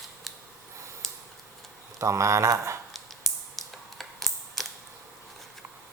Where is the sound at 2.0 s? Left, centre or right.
Right.